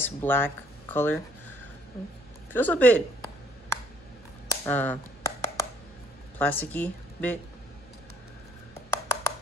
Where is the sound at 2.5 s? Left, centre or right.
Centre.